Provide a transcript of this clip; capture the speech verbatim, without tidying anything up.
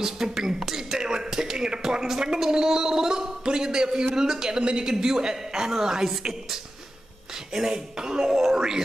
Flipping detail and taking it apart and just like putting it there for you to look at, and then you can view and analyze it in a glorious.